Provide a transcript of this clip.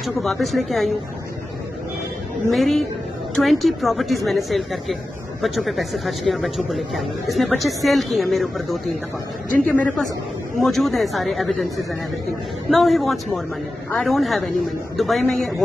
बच्चों को वापस लेके आई हूँ। मेरी 20 प्रॉपर्टीज मैंने सेल करके बच्चों पे पैसे खर्च किए और बच्चों को लेके आई हूँ। इसने बच्चे सेल किए हैं मेरे ऊपर दो तीन दफा, जिनके मेरे पास मौजूद हैं सारे evidences and everything. Now he wants more money. I don't have any money. Dubai में ये।